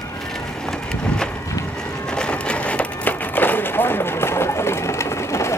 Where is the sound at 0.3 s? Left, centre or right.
Centre.